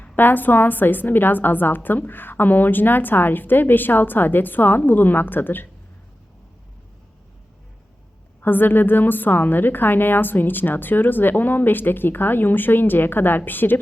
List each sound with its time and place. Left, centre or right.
0.0 s a woman's voice: left
8.4 s a woman's voice: left